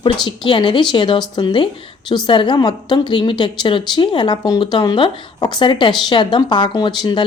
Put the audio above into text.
ఇప్పుడు చిక్కీ అనేది చేదొస్తుంది. చూసారుగా మొత్తం క్రీమీ టెక్చర్ వచ్చి ఎలా పొంగుతూ ఉందో. ఒకసారి టెస్ట్ చేద్దాం పాకం వచ్చిందా.